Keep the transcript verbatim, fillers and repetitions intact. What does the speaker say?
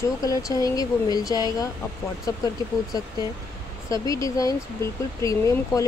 जो कलर चाहेंगे वो मिल जाएगा, आप व्हाट्सअप करके पूछ सकते हैं। सभी डिज़ाइंस बिल्कुल प्रीमियम क्वालिटी।